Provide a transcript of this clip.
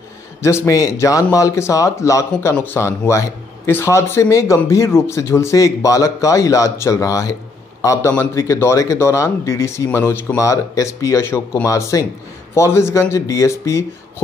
जिसमें जान माल के साथ लाखों का नुकसान हुआ है। इस हादसे में गंभीर रूप से झुलसे एक बालक का इलाज चल रहा है। आपदा मंत्री के दौरे के दौरान DDC Manoj Kumar, SP Ashok Kumar Singh, Forbesganj DSP.